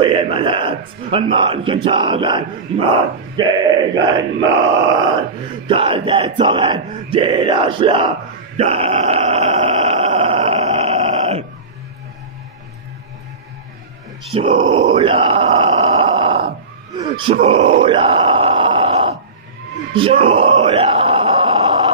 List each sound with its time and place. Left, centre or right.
0.0 s a man's voice: right
8.5 s a sound: right
14.3 s a man's voice: right
14.6 s grunt: right
17.0 s groan: right
19.9 s a sound: right